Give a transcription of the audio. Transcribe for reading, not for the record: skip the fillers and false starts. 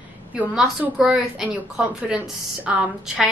Your muscle growth and your confidence change.